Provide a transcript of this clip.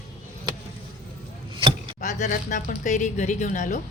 बाजारातनं आपण कैरी घरी घेऊन आलो.